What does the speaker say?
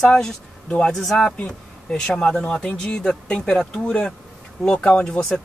Mensagens do WhatsApp, chamada não atendida, temperatura, local onde você